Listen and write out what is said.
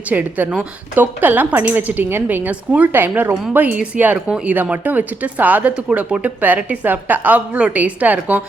எடுத்துடணும். தொக்கெல்லாம் பண்ணி வச்சுட்டிங்கன்னு வைங்க, ஸ்கூல் டைமில் ரொம்ப ஈஸியாக இருக்கும். இதை மட்டும் வச்சுட்டு சாதத்து கூட போட்டு பெரட்டி சாப்பிட்டா அவ்வளோ டேஸ்ட்டாக இருக்கும்.